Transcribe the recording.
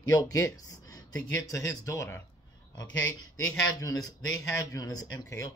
Your gifts to give to his daughter. Okay? They had you in this MKO.